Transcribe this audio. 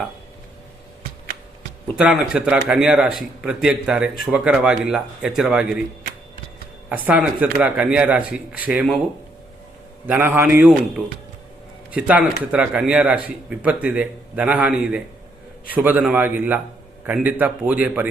ಉತ್ತರ ನಕ್ಷತ್ರ ಕನ್ಯಾ ರಾಶಿ ಪ್ರತ್ಯೇಕ್ತಾರೆ, ಶುಭಕರವಾಗಿಲ್ಲ, ಎಚ್ಚರವಾಗಿರಿ. ಹಸ್ತ ನಕ್ಷತ್ರ ಕನ್ಯಾ ರಾಶಿ ಕ್ಷೇಮವು ಧನಹಾನಿಯೂ ಉಂಟು. ಚಿತ್ತಾ ನಕ್ಷತ್ರ ಕನ್ಯಾ ರಾಶಿ ವಿಪತ್ತಿದೆ, ಧನಹಾನಿ ಇದೆ, ಶುಭದಿನವಾಗಿಲ್ಲ, ಖಂಡಿತ ಪೂಜೆ.